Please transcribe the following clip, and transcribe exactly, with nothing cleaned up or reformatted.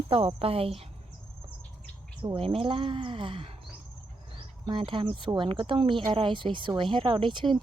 ต่อไป สวยไหมล่ะ มาทำสวนก็ต้องมีอะไรสวยๆ ให้เราได้ชื่น